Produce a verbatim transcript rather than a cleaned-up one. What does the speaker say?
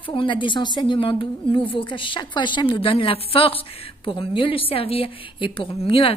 Fois on a des enseignements nouveaux, qu'à chaque fois Hachem nous donne la force pour mieux le servir et pour mieux.